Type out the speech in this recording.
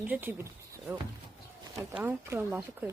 문제TV도 있어요. 일단 그럼 마스크를.